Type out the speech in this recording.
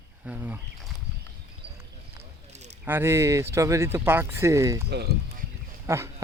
আরে স্ট্রবেরি তো পাকছে।